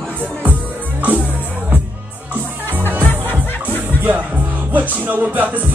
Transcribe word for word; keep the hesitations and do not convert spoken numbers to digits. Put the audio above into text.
Yeah, what you know about this?